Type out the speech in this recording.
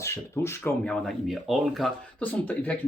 Z szeptuszką, miała na imię Olga. To są w jakimś